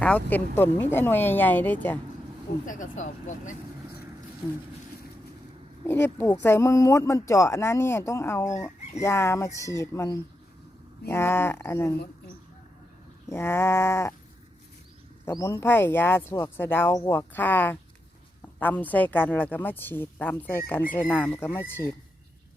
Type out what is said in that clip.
เอาเต็มต้นมีแต่หน่วยใหญ่ๆเลยจ้ะ ปลูกใส่กระสอบบอกไหม ไม่ได้ปลูกใส่เมืองมดมันเจาะนะเนี่ยต้องเอายามาฉีดมัน ยาอันนั้น ยาสมุนไพรยาสวกสะเดาบวกข่าตำใส่กันแล้วก็มาฉีดตำใส่กันใส่น้ำก็มาฉีด